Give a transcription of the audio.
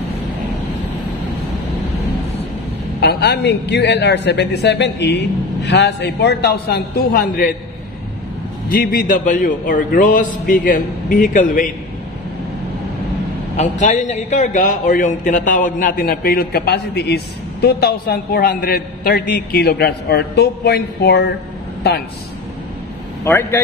Ang aming QLR 77E has a 4,200 GVW or gross vehicle weight. Ang kaya niyang ikarga or yung tinatawag natin na payload capacity is 2,430 kilograms or 2.4 tons. Alright guys.